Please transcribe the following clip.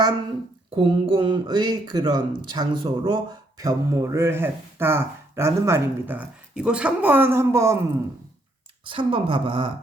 공공의 그런 장소로 변모를 했다라는 말입니다. 이거 3번 한번 3번 봐봐.